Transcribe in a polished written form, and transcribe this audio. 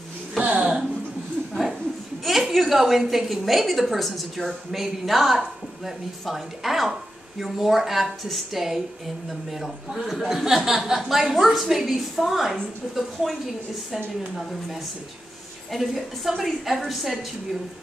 Right? If you go in thinking maybe the person's a jerk, maybe not, let me find out, you're more apt to stay in the middle. My words may be fine, but the pointing is sending another message. And if somebody's ever said to you,